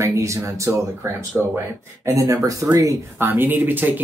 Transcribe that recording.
Magnesium until the cramps go away. And then number three, you need to be taking